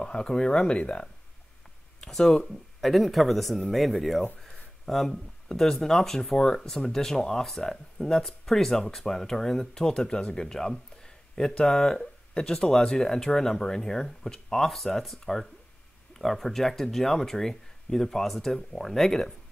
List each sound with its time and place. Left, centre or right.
0.0 s speech: centre